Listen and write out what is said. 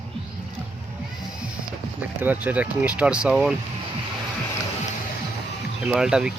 দেখতে পাচ্ছ এটা কিংস্টার সাউন্ড। এই মালটা।